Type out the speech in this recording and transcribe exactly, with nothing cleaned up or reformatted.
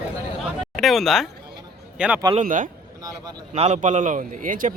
అంటే ఉందా? ఏనా పళ్ళు ఉందా? నాలుగు పళ్ళలో ఉంది. ఏం చెప్?